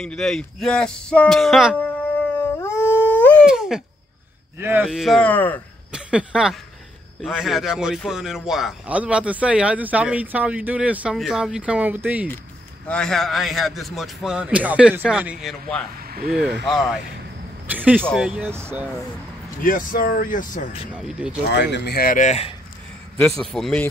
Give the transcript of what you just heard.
Today. Yes, sir. Yes, sir. I ain't had that much fun in a while. I was about to say, how many times you do this? How many times you come up with these? I ain't had this much fun and caught this many in a while. Yeah. All right. He said, yes, sir. Yes, sir. Yes, sir. No, you did your thing. All right, let me have that. This is for me.